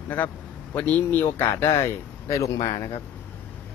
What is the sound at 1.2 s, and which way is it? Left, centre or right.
Speech, left.